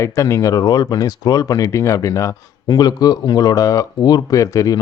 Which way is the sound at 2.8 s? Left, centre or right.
Left.